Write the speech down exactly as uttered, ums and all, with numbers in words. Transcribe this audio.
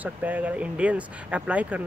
सकता है अगर इंडियंस अप्लाई करना।